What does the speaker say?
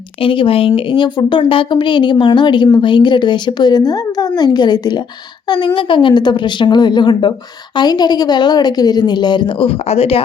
എനിക്ക് ഭയങ്കര, ഞാൻ ഫുഡ് ഉണ്ടാക്കുമ്പോഴേ എനിക്ക് മണം അടിക്കുമ്പോൾ ഭയങ്കരമായിട്ട് വിശപ്പ് വരുന്നത് എന്താണെന്ന് എനിക്കറിയത്തില്ല. നിങ്ങൾക്ക് അങ്ങനത്തെ പ്രശ്നങ്ങൾ വല്ലതും ഉണ്ടോ? അതിന്റെ ഇടയ്ക്ക് വെള്ളം ഇടയ്ക്ക് വരുന്നില്ലായിരുന്നു. അത്.